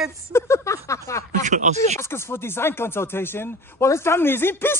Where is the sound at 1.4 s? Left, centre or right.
Right.